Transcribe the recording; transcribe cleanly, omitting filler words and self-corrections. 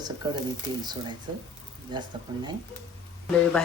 असं कडनी तेल सोडायचं, जास्त पण नाही. लय.